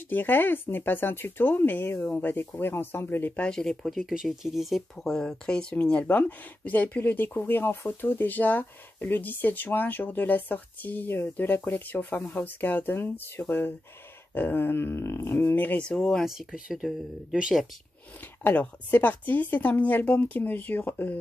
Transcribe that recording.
Je dirais. Ce n'est pas un tuto, mais on va découvrir ensemble les pages et les produits que j'ai utilisés pour créer ce mini-album. Vous avez pu le découvrir en photo déjà le 17 juin, jour de la sortie de la collection Farmhouse Garden sur mes réseaux ainsi que ceux de chez Happy. Alors, c'est parti, c'est un mini-album qui mesure